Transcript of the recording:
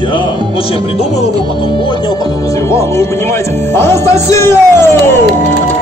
Ну, чем придумал его, потом поднял, потом развивал, ну вы понимаете. Анастасия!